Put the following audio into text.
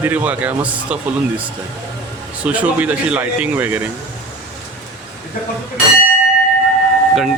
मंदिर बघा काय मस्त फुलून दिसतंय, सुशोभित अशी लाइटिंग वगैरे. घंटा.